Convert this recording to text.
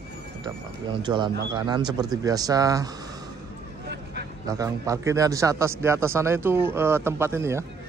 Ada yang jualan makanan seperti biasa. Belakang parkirnya di atas sana itu tempat ini ya.